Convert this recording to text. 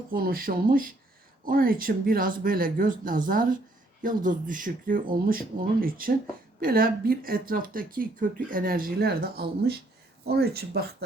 Konuşulmuş. Onun için biraz böyle göz nazar, yıldız düşüklüğü olmuş. Onun için böyle bir etraftaki kötü enerjiler de almış. Onun için bak.